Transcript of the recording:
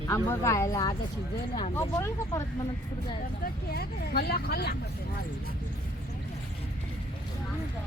आंबा खायला आता शिजवले आंबे. बोल का परत म्हणत कुठं जायचं? खल्ला खल्ला.